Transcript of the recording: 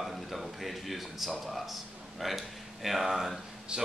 Them the double page views and sell to us, right? And so.